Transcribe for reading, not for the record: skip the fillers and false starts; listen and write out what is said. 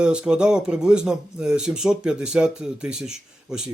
складала приблизно 750 тисяч осіб.